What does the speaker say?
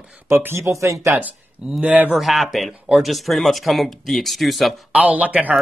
But people think that's never happened, or just pretty much come up with the excuse of, oh, look at her.